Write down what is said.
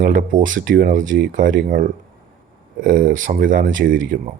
നിങ്ങളുടെ positive energy കാര്യങ്ങൾ സംവിധാനം ചെയ്തിരിക്കുന്നു.